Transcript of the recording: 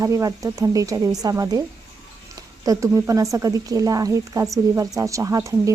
भारी वाटतं थंडीच्या दिवसामध्ये. तर तुम्ही पण असं कधी केला आहेत का चुलीवरचा चहा थंडी?